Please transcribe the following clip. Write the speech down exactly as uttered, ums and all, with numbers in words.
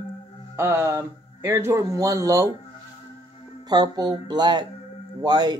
Um, Air Jordan one Low, purple, black, white.